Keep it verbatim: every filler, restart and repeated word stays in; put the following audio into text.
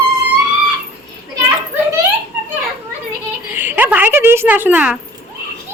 এ ভাইকে দিস না শোনা।